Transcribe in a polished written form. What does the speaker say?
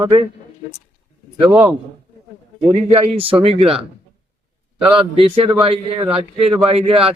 হবে এবং পরিযায়ী শ্রমিকরা তারা দেশের বাইরে, রাজ্যের বাইরে।